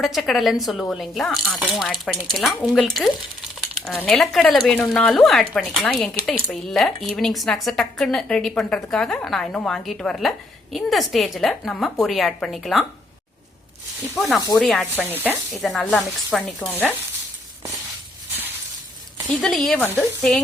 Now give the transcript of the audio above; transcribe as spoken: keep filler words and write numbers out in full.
உடச்சக்கடலைன்னு சொல்லுவோம் இல்லைங்களா, அதுவும் ஆட் பண்ணிக்கலாம். உங்களுக்கு நிலக்கடலை வேணும்னாலும் ஆட் பண்ணிக்கலாம். என்கிட்ட இப்போ இல்லை. ஈவினிங் ஸ்நாக்ஸை டக்குன்னு ரெடி பண்ணுறதுக்காக நான் இன்னும் வாங்கிட்டு வரல. இந்த ஸ்டேஜில் நம்ம பொரி ஆட் பண்ணிக்கலாம். இப்போ நான் பொரி ஆட் பண்ணிட்டேன். இதை நல்லா மிக்ஸ் பண்ணிக்கோங்க. இதுலேயே வந்து தேங்காய்.